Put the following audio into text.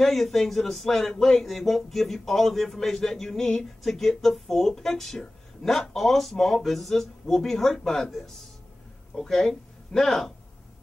Tell you things in a slanted way. They won't give you all of the information that you need to get the full picture. Not all small businesses will be hurt by this. Okay? Now,